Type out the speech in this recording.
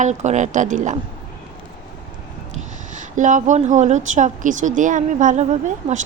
করাটা দিলাম। লবণ, হলুদ সব কিছু দিয়ে আমি ভালোভাবে মশলা।